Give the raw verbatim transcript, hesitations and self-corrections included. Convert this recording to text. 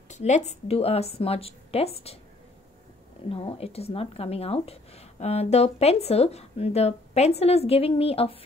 Let's do a smudge test. No, it is not coming out. Uh, the pencil, the pencil is giving me a